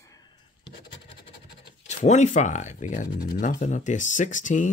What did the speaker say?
25. We got nothing up there. 16.